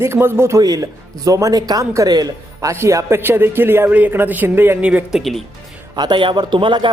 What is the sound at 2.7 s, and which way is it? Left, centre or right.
A man's voice, right.